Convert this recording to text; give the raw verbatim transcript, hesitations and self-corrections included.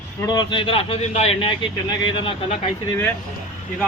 ನೋಡುವ ಸ್ನೇಹಿತರೆ, ಅಷ್ಟೊತ್ತಿಂದ ಎಣ್ಣೆ ಹಾಕಿ ಚೆನ್ನಾಗಿ ಇದನ್ನ ಕಲ್ಲ ಕಾಯಿಸಿದೀವಿ ಈಗ.